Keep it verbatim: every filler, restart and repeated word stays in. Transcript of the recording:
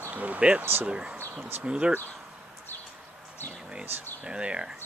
A little bit so they're a little smoother. Anyways, there they are.